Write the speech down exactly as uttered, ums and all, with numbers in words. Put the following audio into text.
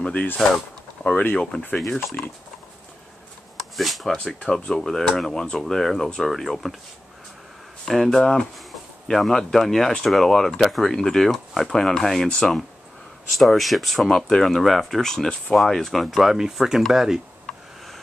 Some of these have already opened figures. The big plastic tubs over there and the ones over there, those are already opened. And um, yeah, I'm not done yet. I still got a lot of decorating to do. I plan on hanging some starships from up there on the rafters, and this fly is gonna drive me freaking batty.